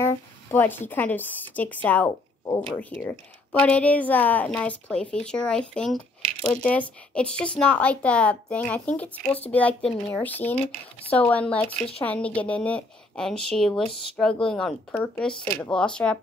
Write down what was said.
But he kind of sticks out over here. But it is a nice play feature, I think, with this. It's just not like the thing. I think it's supposed to be like the mirror scene. So when Lex was trying to get in it and she was struggling on purpose, so the Velociraptor